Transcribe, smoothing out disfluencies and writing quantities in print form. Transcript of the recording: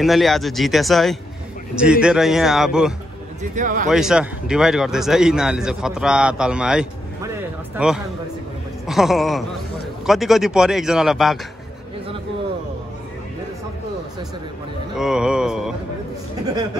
Finally आज जितेछ है, जितेर यहाँ अब पैसा डिभाइड गर्दैछ है यिनीहरूले चाहिँ खतरा तालमा है। हो, कति कति पऱ्यो एकजनालाई बाघ? एकजनाको मेरो सबको 100 रुपियाँ पऱ्यो। ओहो।